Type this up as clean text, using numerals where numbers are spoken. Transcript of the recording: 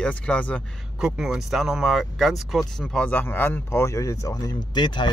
S-Klasse. Gucken wir uns da nochmal ganz kurz ein paar Sachen an. Brauche ich euch jetzt auch nicht im Detail.